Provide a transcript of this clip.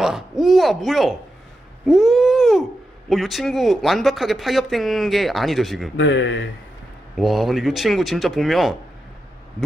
우와, 뭐야? 오! 이 친구 완벽하게 pied up된 게 아니죠, 지금? 네. 와, 근데 이 친구 진짜 보면.